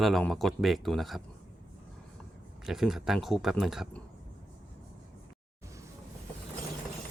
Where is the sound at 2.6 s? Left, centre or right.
Centre.